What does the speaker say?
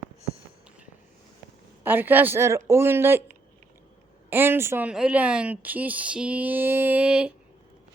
Arkadaşlar, oyunda en son ölen kişi.